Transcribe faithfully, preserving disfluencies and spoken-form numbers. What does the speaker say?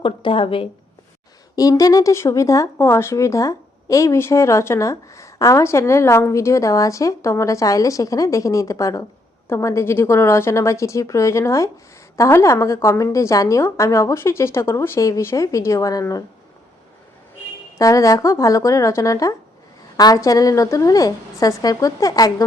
করতে হবে। ইন্টারনেটের সুবিধা ও অসুবিধা এই বিষয়ে রচনা আমার চ্যানেলে লং ভিডিও দেওয়া আছে, তোমরা চাইলে সেখানে দেখে নিতে পারো। তোমাদের যদি কোনো রচনা বা চিঠির প্রয়োজন হয়, তাহলে আমাকে কমেন্টে জানিও, আমি অবশ্যই চেষ্টা করব সেই বিষয়ে ভিডিও বানানোর। তাহলে দেখো ভালো করে রচনাটা। আর চ্যানেলে নতুন হলে সাবস্ক্রাইব করতে একদম।